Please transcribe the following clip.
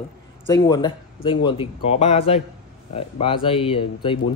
Dây nguồn đây, dây nguồn thì có 3 dây. Đấy, 3 dây, dây 4.